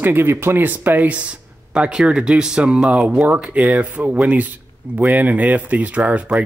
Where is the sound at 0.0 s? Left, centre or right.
Right.